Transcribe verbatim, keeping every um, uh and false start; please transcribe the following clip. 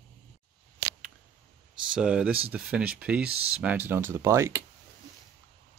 So this is the finished piece mounted onto the bike.